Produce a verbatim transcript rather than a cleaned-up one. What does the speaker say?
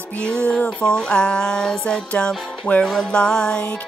Beautiful as a dove, we're alike.